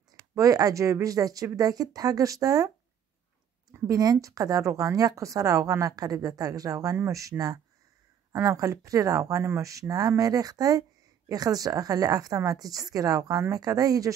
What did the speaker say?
Бои аҷоибиш да чӣ буда, ки тагашда бинен, чӣ қадар руған, як коса равғана қариб да тагаш, равғани мошина. Анам хеле пури равғани мошина мерехтай, и худаш хеле автоматически равған мекарда. Ҳеҷ.